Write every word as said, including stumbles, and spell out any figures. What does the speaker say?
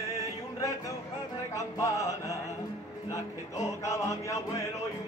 Y un retoque de campana, las que tocaba mi abuelo y un